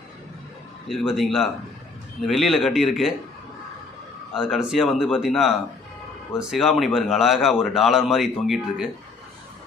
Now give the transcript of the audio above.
இருக்குது பார்த்தீங்களா? இந்த வெளியில் கட்டியிருக்கு. அது கடைசியாக வந்து பார்த்திங்கன்னா ஒரு சிகாமணி பாருங்கள், அழகாக ஒரு டாலர் மாதிரி தொங்கிட்டுருக்கு.